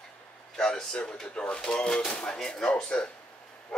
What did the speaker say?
Got to sit with the door closed. My hand, no, sit.